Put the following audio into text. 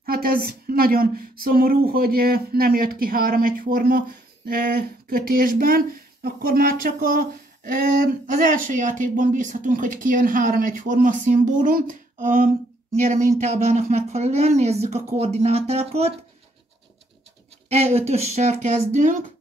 Hát ez nagyon szomorú, hogy nem jött ki három egyforma kötésben. Akkor már csak az első játékban bízhatunk, hogy kijön három egyforma szimbólum a nyereménytáblának megfelelően. Nézzük a koordinátákat. E5-össel kezdünk.